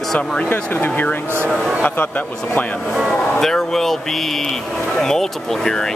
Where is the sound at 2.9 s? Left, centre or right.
Centre.